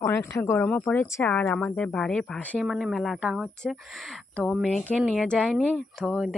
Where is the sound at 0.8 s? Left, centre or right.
Left.